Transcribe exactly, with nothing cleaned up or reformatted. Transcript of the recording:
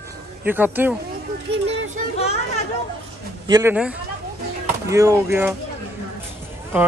ये खाते हो? ये लेना है, ये हो गया। हाँ।